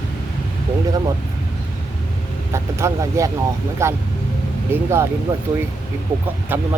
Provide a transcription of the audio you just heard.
ผงเดียวกันหมด ตัดเป็นท่อนกันแยกหน่อเหมือนกัน ดินก็ดินร่วนซุยดินปลูกก็ทำมา